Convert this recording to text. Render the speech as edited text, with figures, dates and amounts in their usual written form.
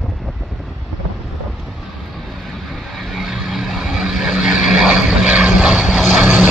(no speech)